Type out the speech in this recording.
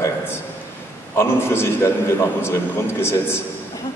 Bayerns. An und für sich werden wir nach unserem Grundgesetz.